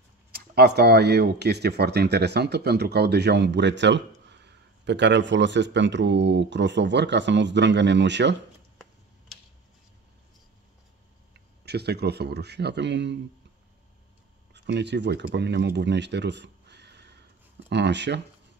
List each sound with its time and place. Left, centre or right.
0.3 s speech: right
11.6 s speech: right
14.5 s speech: right